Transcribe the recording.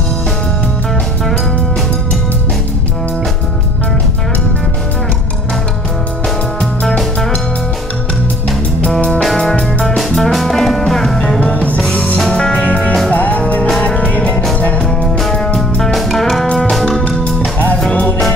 It was 1885 when I came into town. I rode in.